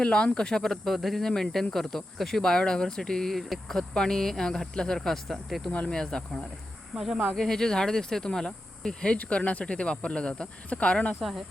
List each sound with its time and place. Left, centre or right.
0.0 s speech: centre
5.9 s speech: centre
6.9 s speech: centre
7.3 s speech: centre
9.1 s speech: left
11.2 s speech: centre